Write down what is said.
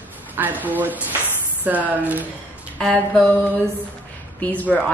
I bought some avos. These were